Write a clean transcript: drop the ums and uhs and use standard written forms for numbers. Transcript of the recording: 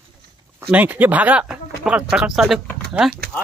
नहीं ये भाग रहा, पकड़ पकड़ साले। हैं?